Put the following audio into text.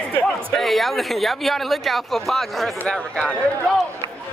Hey, y'all be on the lookout for Box versus Africana. There you go.